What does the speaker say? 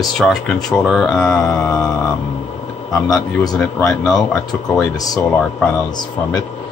This charge controller, I'm not using it right now. I took away the solar panels from it.